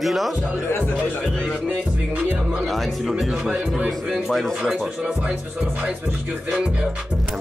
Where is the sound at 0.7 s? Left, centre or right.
Left.